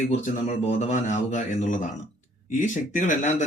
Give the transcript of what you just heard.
കുറിച്ച് നമ്മൾ ബോധവാനാവുക എന്നുള്ളതാണ്. ഈ ശക്തികളെല്ലാം.